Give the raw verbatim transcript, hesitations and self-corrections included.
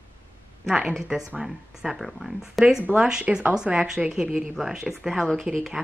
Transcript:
Not into this one, separate ones. Today's blush is also actually a K-Beauty blush. It's the Hello Kitty